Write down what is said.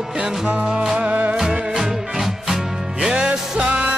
Heart. Yes, I.